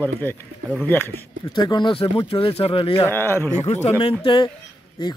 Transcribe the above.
Para usted, a los viajes. Usted conoce mucho de esa realidad. Claro, y justamente.